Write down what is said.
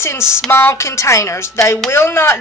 In small containers. They will not